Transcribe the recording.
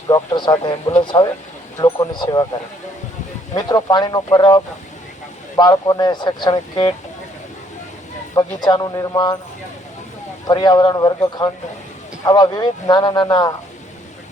Doctor સાથે ambulance આવે, લોકોની સેવા કરે. મિત્રો, પાણીનો પરબ, બાળકોને શૈક્ષણિક કીટ, બગીચાનું નિર્માણ, પર્યાવરણ વર્ગખંડ, આવા વિવિધ નાના નાના.